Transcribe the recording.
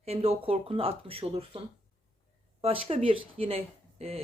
Hem de o korkunu atmış olursun. Başka bir yine